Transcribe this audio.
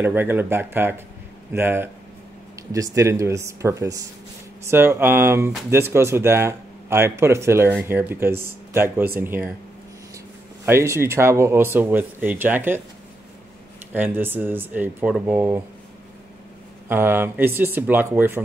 A regular backpack that just didn't do its purpose. So this goes with that. I put a filler in here because that goes in here. I usually travel also with a jacket, and this is a portable. It's just to block away from